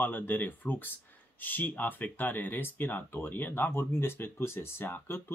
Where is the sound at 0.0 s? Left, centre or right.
Left.